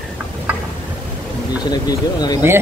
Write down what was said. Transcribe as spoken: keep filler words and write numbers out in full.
Hindi siya nagbibiro. Nakita. Hindi.